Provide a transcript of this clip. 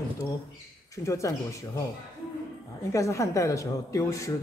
很多春秋战国时候，应该是汉代的时候丢失。